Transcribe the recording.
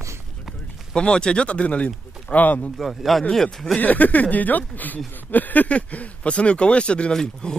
Фома, у тебя идет адреналин? А, ну да. А, нет. Не идет? Пацаны, у кого есть адреналин?